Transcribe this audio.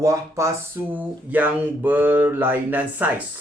Buah pasu yang berlainan saiz.